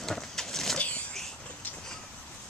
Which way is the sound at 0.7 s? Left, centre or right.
Left.